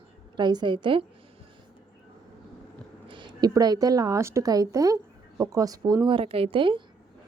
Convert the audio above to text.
Rice అయితే. ఇప్పుడైతే లాస్ట్కి అయితే ఒక స్పూన్ వరకు అయితే.